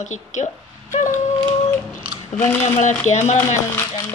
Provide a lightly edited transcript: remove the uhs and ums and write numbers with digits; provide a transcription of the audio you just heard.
നോക്കിക്കോ. അപ്പം ഇനി നമ്മളെ ക്യാമറമാൻ രണ്ട്.